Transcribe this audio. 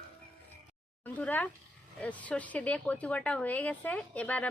বন্ধুরা, সর্ষে দিয়ে কচু বাটা হয়ে গেছে। এবার।